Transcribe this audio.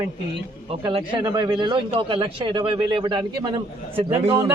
1,80,000లో ఇంకా 1,20,000 ఇవ్వడానికి మనం సిద్ధంగా ఉన్నాం.